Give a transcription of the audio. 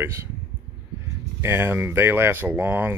And they last a long